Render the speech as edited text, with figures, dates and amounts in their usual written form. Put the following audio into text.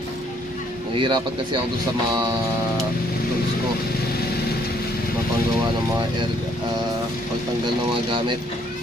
Nahihirapan kasi ako doon sa mga tools ko. Mapanggawa ng mga pagtanggal ng mga gamit.